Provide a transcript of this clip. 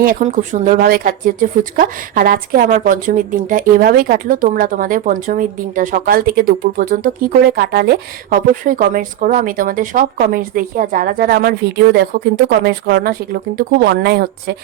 এখন খুব সুন্দরভাবে খাচ্ছি হচ্ছে ফুচকা। আর আজকে আমার পঞ্চমীর দিনটা এভাবেই কাটলো। তোমরা তোমাদের পঞ্চমীর দিনটা সকাল থেকে দুপুর পর্যন্ত কি করে কাটালে অবশ্যই কমেন্টস করো। আমি তোমাদের সব কমেন্টস দেখি। আর যারা যারা আমার ভিডিও দেখো কিন্তু কমেন্টস করো না, সেগুলো কিন্তু খুব অন্যায় হচ্ছে।